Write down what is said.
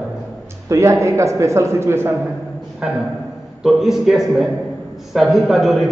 तो यह एक स्पेशल सिचुएशन है, है ना। तो इस केस में सभी का जो।